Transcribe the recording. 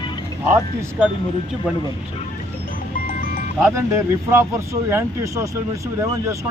RTC కాడికి మీరు వచ్చి బండి పంపించండి. కాదండి, రిఫ్రాఫర్స్, anti social media మీరు ఏమైనా చేసుకోండి.